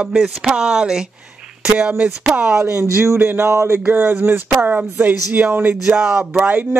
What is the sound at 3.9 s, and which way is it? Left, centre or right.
Speech, right.